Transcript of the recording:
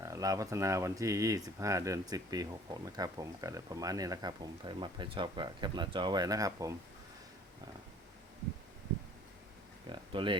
ลาวพัฒนาวันที่ 25 เดือน 10 ปี 66 นะครับผมก็ได้ประมาณนี้นะครับผมใครมักใครชอบก็แคปหน้าจอไว้นะครับผม ก็ตัวเลข